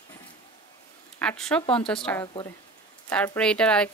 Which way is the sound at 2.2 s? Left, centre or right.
Centre.